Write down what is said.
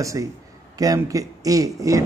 કેમ કે એ.